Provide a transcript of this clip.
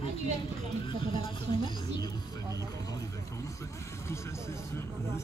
Annuel qui permet sa préparation. Merci. Pendant les vacances. Tout ça, c'est sur.